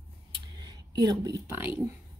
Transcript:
It'll be fine.